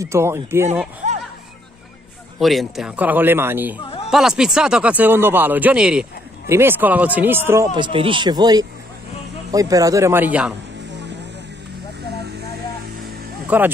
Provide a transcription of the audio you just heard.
In pieno Oriente, ancora con le mani, palla spizzata al secondo palo, Gianeri rimescola col sinistro, poi spedisce fuori, poi Imperatore Marigliano. Ancora.